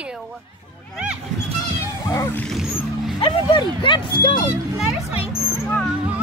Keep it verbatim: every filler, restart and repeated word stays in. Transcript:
Everybody, grab stone. Can I swing?